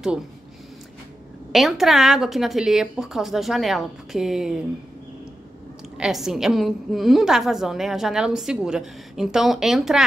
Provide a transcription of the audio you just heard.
Entra água aqui no ateliê por causa da janela, porque é assim, é muito, não dá vazão, né? A janela não segura. Então, entra